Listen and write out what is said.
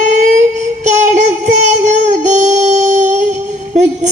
കെടുത്തരുതേ.